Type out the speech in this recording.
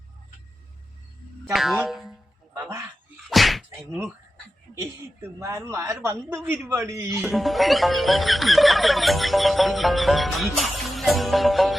কেমন বাবা, যাইমু। এই তোমার মার বান্ধবীর বাড়ি।